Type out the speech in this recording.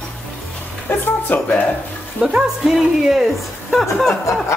It's not so bad. Look how skinny he is.